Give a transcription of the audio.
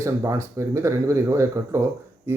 bonds పేరు మీద 2021లో ఈ